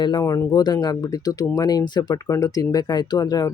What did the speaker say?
ಎಲ್ಲ ಒಣಗೋದಂಗೆ ಆಗ್ಬಿಟ್ಟಿತ್ತು. ತುಂಬಾ ಹಿಂಸೆ ಪಟ್ಕೊಂಡು ತಿನ್ನಬೇಕಾಯ್ತು. ಅಂದರೆ.